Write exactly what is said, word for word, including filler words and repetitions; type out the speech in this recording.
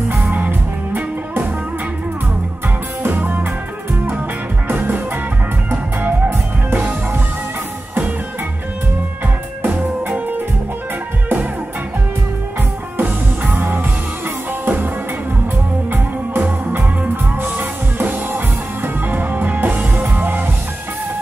(no speech)